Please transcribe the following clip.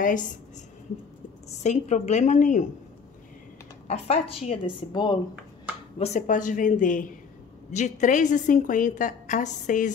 Sem problema nenhum. A fatia desse bolo, você pode vender de R$ 3,50 a R$ 6.